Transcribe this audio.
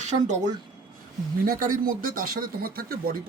Double মিনাকারির মধ্যে, তার সাথে তোমার থাকছে বডি।